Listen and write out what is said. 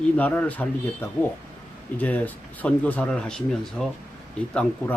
이 나라를 살리겠다고 이제 선교사를 하시면서 이 땅꾸라.